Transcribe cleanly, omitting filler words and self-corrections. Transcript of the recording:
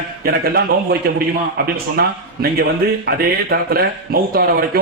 எனக்கெல்லாம் நோன்பு வைக்க முடியுமா அப்படின்னு சொன்னா நீங்க வந்து அதே தரத்துல மௌத்தார வரைக்கும்.